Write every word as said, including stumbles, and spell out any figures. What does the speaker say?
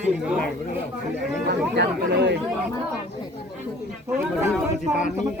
จันไปเลย มันสิปานนี้